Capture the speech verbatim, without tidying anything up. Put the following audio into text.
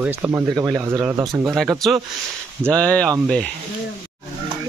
यस्तो मन्दिरको मैले हजुरहरूलाई दर्शन गराएको छु। जय अम्बे।